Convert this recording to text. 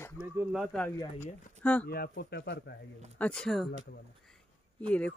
इसमें जो लत आ गया है ये, हाँ। ये आपको पेपर का है ये। अच्छा। लत वाला। ये देखो।